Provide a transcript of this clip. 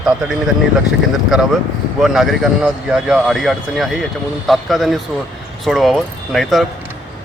तातडीने त्यांनी लक्ष केंद्रित करावं व नागरिकांना या ज्या अडीअडचणी आहे याच्यामधून तात्काळ त्यांनी सोडवावं, नाहीतर.